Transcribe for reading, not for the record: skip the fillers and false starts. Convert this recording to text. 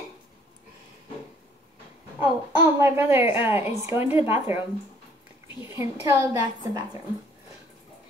Oh, my brother is going to the bathroom. If you can't tell, that's the bathroom.